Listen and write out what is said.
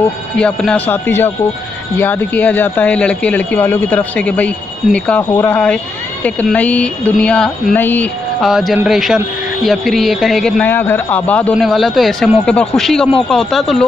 या अपने असातिज़ा को याद किया जाता है लड़के लड़की वालों की तरफ से कि भाई निकाह हो रहा है, एक नई दुनिया, नई जनरेशन या फिर ये कहे कि नया घर आबाद होने वाला है। तो ऐसे मौके पर खुशी का मौका होता है, तो लोग।